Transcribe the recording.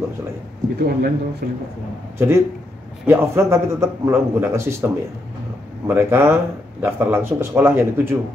Kalau salah ya. Itu online atau offline, Pak? Jadi ya offline, tapi tetap menggunakan sistem ya. Mereka daftar langsung ke sekolah yang dituju.